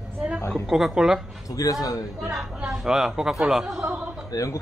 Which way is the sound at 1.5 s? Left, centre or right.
Left.